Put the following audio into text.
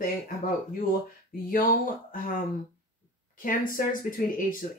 Thing about you young Cancers between the ages of